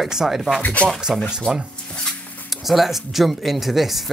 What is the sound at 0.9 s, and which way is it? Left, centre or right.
Speech, centre.